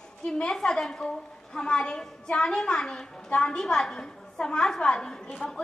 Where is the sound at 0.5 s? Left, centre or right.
Centre.